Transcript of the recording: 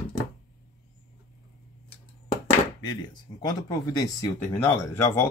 Beleza. Enquanto eu providencio o terminal, galera, já volto.